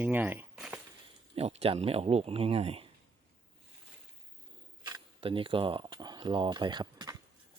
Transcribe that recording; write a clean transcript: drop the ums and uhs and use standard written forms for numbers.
ง่ายๆ ไม่ออกจันทร์ไม่ออกลูกง่ายๆ ตอนนี้ก็รอไปครับ